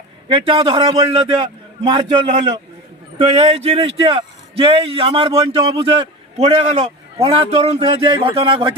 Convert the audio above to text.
এটা ধরা পড়লো, দিয়ে মারচল হলো। তো এই জিনিসটা যে আমার বোনটা অবুঝে পড়ে গেল, পড়ার দরুন থেকে যে ঘটনা ঘটে।